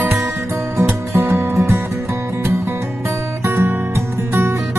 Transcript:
(no speech)